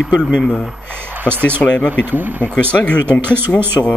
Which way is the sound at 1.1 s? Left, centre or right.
Right.